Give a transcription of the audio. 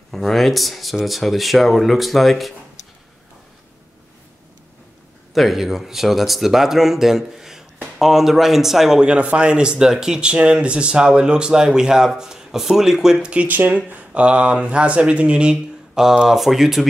All right, so that's how the shower looks like. There you go. So that's the bathroom. Then on the right hand side, what we're gonna find is the kitchen. This is how it looks like. We have a fully equipped kitchen, has everything you need for you to be.